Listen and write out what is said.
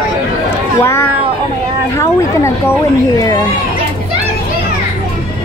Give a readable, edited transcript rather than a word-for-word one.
Wow, oh my God, how are we gonna go in here?